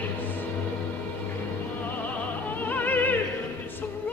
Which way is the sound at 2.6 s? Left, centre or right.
Left.